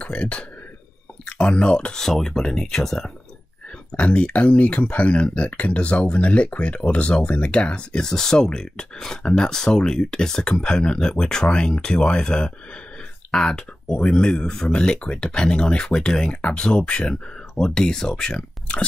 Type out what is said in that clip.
Liquid are not soluble in each other. And the only component that can dissolve in the liquid or dissolve in the gas is the solute. And that solute is the component that we're trying to either add or remove from a liquid, depending on if we're doing absorption or desorption.